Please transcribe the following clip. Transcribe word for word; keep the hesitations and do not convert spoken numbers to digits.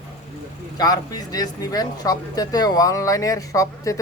চার piece dress নেবেন, সবচেয়ে অনলাইনের সবচেয়ে।